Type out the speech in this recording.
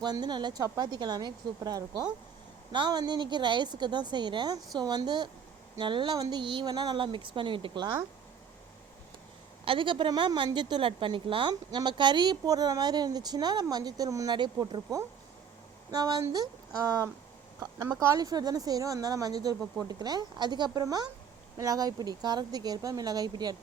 வந்து நல்லா சப்பாத்திக்கு எல்லாமே சூப்பராக இருக்கும். நான் வந்து இன்றைக்கி ரைஸுக்கு தான் செய்கிறேன். ஸோ வந்து நல்லா வந்து ஈவனாக நல்லா மிக்ஸ் பண்ணி விட்டுக்கலாம். அதுக்கப்புறமா மஞ்சத்தூள் ஆட் பண்ணிக்கலாம். நம்ம கறி போடுற மாதிரி இருந்துச்சுன்னா நம்ம மஞ்சத்தூள் முன்னாடியே போட்டிருப்போம். நான் வந்து நம்ம காலிஃப்ளவர் தானே செய்கிறோம், அதனால மஞ்சத்தூள் இப்போ போட்டுக்கிறேன். அதுக்கப்புறமா மிளகாய் பொடி, காரத்துக்கு ஏற்ப மிளகாய் பொடி ஆட்.